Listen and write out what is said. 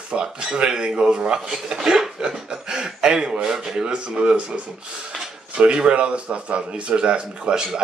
Fucked if anything goes wrong. Anyway, okay, listen to this, listen. So he read all this stuff to me. He starts asking me questions.